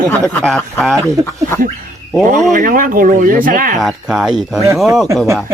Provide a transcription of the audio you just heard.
ขาดขาดิ โอ้ย ก็ยังว่างโคโลอยู่ในศาลา ขาดขาอีกแล้วเนาะ ก็ว่า